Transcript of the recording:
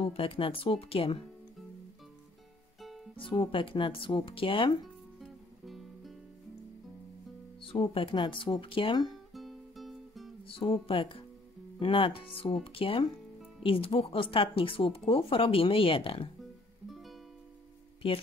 Słupek nad słupkiem, słupek nad słupkiem, słupek nad słupkiem, słupek nad słupkiem i z dwóch ostatnich słupków robimy jeden.